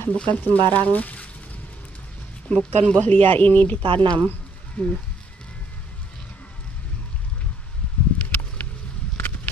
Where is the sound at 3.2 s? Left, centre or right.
Left.